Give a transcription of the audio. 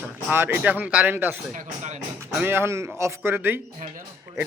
আর এটা এখন কারেন্ট আছে? এখন কারেন্ট আছে। আমি এখন অফ করে দিই। হ্যাঁ, দেন, off করে।